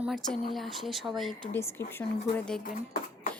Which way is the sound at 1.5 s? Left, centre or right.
Centre.